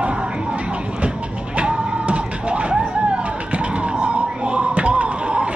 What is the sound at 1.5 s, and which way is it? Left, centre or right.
Music, right.